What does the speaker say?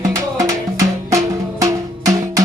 (no speech)